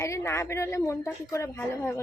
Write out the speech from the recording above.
বাইরে না বেরোলে মনটা কি করে ভালো হয়?